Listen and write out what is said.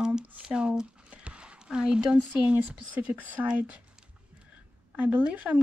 So I don't see any specific site. I believe I'm